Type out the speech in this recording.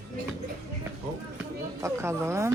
Bakalım.